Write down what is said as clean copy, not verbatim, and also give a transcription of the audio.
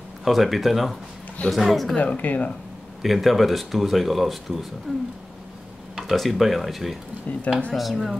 How's appetite now? Doesn't look. Okay lah. You can tell by the stools, I got a lot of stools. Does he bite or not actually? He does. He will.